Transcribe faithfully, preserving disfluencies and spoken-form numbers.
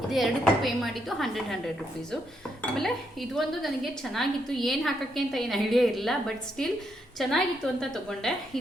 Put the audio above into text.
ಇದು ಎರಡಕ್ಕೂ ಪೇ ಮಾಡಿದ್ದು hundred hundred rupees. ಆಮೇಲೆ ಇದು ಒಂದು ನನಗೆ ಚೆನ್ನಾಗಿತ್ತು. ಏನು ಹಾಕೋಕ್ಕೆ ಅಂತ ಏನು ಐಡಿಯಾ ಇರಲಿಲ್ಲ, ಬಟ್ ಸ್ಟಿಲ್ ಚೆನ್ನಾಗಿತ್ತು ಅಂತ ತೊಗೊಂಡೆ.